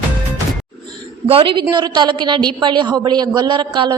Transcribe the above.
ಗೌರಿಬಿದನೂರು ತಾಲೂಕಿನ ಡಿಪಾಳ್ಯ ಹೋಬಳಿಯ ಗೊಲ್ಲರ ಕಾಲೋನಿ.